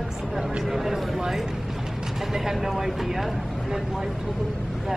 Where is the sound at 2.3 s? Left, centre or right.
Centre.